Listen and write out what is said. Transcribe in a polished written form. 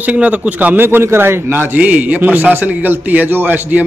सिंह ने तो कुछ काम में को नहीं कराए। ना जी, ये प्रशासन की गलती है जो एसडीएम।